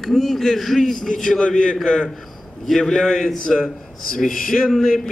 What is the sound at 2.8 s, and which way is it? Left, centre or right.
Speech, centre.